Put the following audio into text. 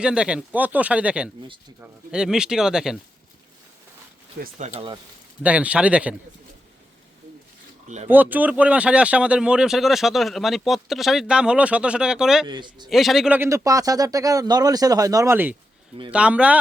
Design দেখেন, কত শাড়ি দেখেন, মিষ্টি কালার। এই যে মিষ্টি কালার দেখেন, পেস্তা কালার। দেখেন শাড়ি দেখেন, প্রচুর পরিমাণ শাড়ি আসছে আমাদের মরিয়ম শাড়ি করে। 17, মানে প্রত্যেকটা শাড়ির দাম হলো 1700 টাকা করে। এই শাড়িগুলো কিন্তু 5000 টাকা নর্মালি সেল হয় নর্মালি। তো আমরা